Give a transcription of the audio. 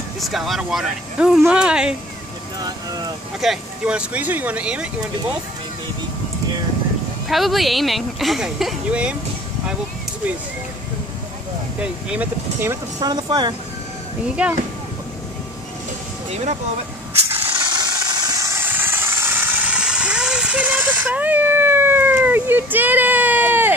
This has got a lot of water in it. Oh my. If not, Okay, do you want to squeeze it? You want to aim it? You want to do both? Maybe. Here. Probably aiming. Okay, you aim, I will squeeze. Okay, aim at the front of the fire. There you go. Aim it up a little bit. Calvin's putting out the fire! You did it!